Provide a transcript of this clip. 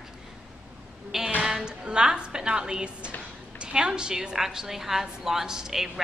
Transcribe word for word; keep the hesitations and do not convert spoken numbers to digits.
And last but not least, Town Shoes actually has launched a